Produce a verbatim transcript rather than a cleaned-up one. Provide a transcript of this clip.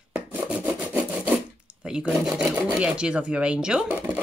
that you're going to do all the edges of your angel.